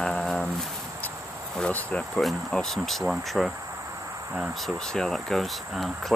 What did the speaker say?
What else did I put in? Oh, some cilantro. So we'll see how that goes.